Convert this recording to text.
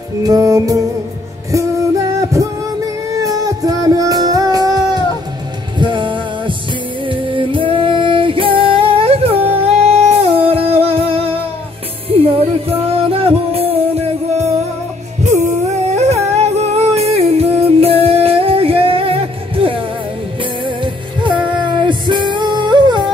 너무 큰 아픔이었다면 다시 내게 돌아와. 너를 떠나보내고 후회하고 있는 내게 함께 할 수.